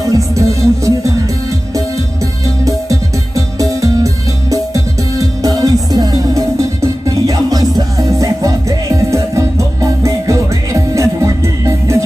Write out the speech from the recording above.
Oyster អ៊ូជាដែរ Oyster យ៉ា Oyster សេះគេស្ទើធំធំមកពីកូរ៉េញ៉ាំជាមួយគេញ៉ាំ។